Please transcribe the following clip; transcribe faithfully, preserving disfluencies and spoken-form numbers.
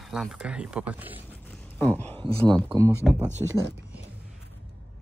Lampkę i popatrz. O, z lampką można patrzeć lepiej.